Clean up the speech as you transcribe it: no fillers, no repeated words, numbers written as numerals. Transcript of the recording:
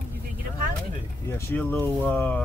You can get it popping. Yeah, she a little.